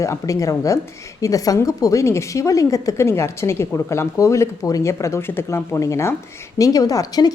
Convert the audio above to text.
அப்படிங்கிறவங்க இந்த சங்குப்பூவை நீங்கள் சிவலிங்கத்துக்கு நீங்கள் அர்ச்சனைக்கு கொடுக்கலாம். கோவிலுக்கு போகிறீங்க, பிரதோஷத்துக்கெலாம் போனீங்கன்னா நீங்கள் வந்து அர்ச்சனைக்கு.